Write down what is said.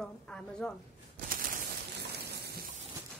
From Amazon.